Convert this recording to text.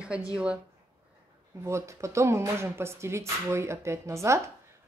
Ходила. Вот, потом мы можем постелить свой опять назад.